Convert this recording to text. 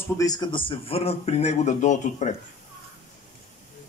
Господа, искат да се върнат при Него, да дойдат отпред.